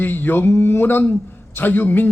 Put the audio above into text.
영원한 자유민.